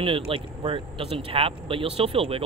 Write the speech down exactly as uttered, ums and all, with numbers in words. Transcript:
Like where it doesn't tap, but you'll still feel wiggle.